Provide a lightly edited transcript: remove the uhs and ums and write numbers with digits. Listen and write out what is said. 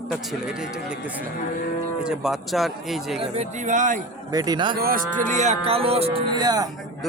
একটা ছিল, এটা এটা দেখতেছিলাম। এই যে বাচ্চার এই যে বেটি ভাই। বেটি না? অস্ট্রেলিয়া, কালো অস্ট্রেলিয়া।